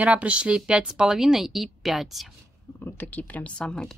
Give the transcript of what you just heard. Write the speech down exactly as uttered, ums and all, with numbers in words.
Размера пришли пять с половиной и пять. Вот такие прям самые.